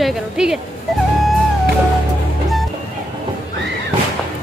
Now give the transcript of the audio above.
करो, ठीक है।